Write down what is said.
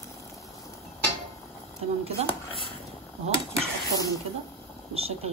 تمام كده اهو، مش أكتر من كده بالشكل.